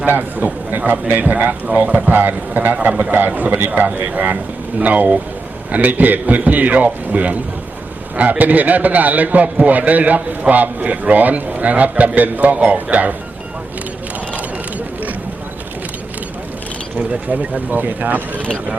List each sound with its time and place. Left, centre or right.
0.0 s speech: right
17.1 s speech: right